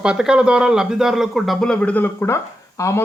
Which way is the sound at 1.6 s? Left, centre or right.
Centre.